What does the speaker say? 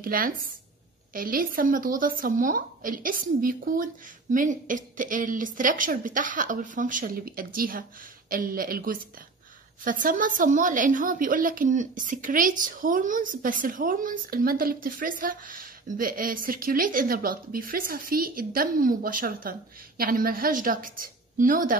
Glands. ليه اتسمت غدد صماء؟ الاسم بيكون من ال structure بتاعها أو ال function اللي بيأديها الجزء ده. فتسمى صماء لأن هو بيقول لك ان secretes hormones، بس ال hormones المادة اللي بتفرزها circulate in the blood، بيفرزها في الدم مباشرة، يعني ملهاش duct، no duct.